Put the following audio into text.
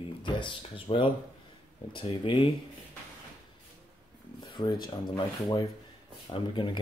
Desk as well, the TV, the fridge and the microwave, and we're going to